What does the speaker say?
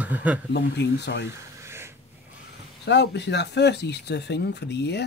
Lumpy inside. So this is our first Easter thing for the year.